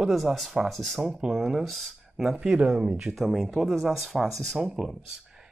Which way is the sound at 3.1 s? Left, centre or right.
Centre.